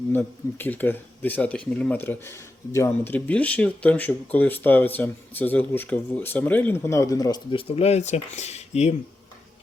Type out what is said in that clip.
На кілька десятих міліметрів діаметрі більші, тим, що коли вставиться ця заглушка в сам рейлінг, вона один раз туди вставляється і.